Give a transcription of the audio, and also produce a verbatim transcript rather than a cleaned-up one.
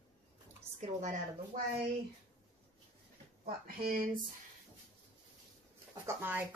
Just get all that out of the way. Wipe my hands. I've got my